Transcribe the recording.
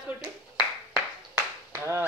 కొట్టు.